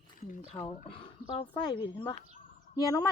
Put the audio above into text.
เขาเบาไฟพี่เห็นบ่เหียลงมา